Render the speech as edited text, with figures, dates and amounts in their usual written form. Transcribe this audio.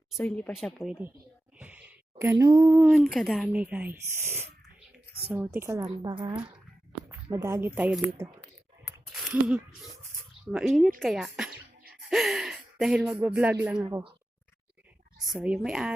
So, hindi pa siya pwede. Ganun kadami, guys. So, teka lang, baka madagi tayo dito. Mainit kaya. Dahil magbablog lang ako. So, yung may